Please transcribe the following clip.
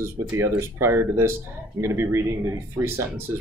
With the others prior to this, I'm going to be reading the three sentences.